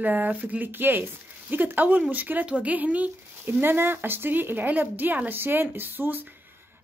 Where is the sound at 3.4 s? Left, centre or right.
Right.